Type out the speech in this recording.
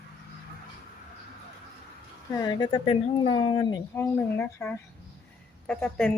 ค่ะก็จะเป็นห้องนอนอีกห้องหนึ่งนะคะ ก็จะเป็น